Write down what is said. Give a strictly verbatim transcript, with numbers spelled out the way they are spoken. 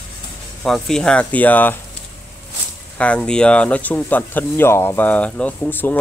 Hoàng Phi Hạc thì uh, hàng thì uh, nói chung toàn thân nhỏ và nó cũng xuống.